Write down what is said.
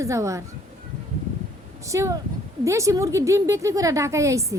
যাওয়ার। সে দেশি মুরগি ডিম বিক্রি করে ঢাকায় আইছে।